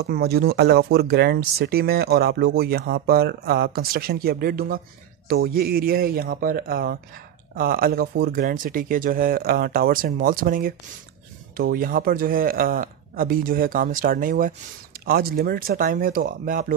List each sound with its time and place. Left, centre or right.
0.0 s speech: right